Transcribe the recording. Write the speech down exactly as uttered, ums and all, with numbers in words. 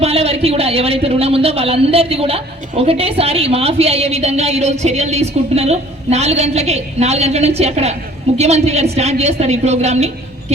రూపాయల వరకు కూడా ఎవరైతే రుణం ఉందో వాళ్ళందరిది కూడా ఒకటేసారి మాఫీ అయ్యే విధంగా ఈరోజు చర్యలు తీసుకుంటున్నారు. నాలుగు గంటలకే, నాలుగు గంటల నుంచి అక్కడ ముఖ్యమంత్రి గారు స్టార్ట్ చేస్తారు ఈ ప్రోగ్రామ్ ని.